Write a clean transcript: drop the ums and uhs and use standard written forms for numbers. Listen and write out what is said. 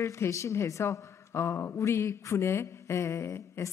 대신해서 우리 군의.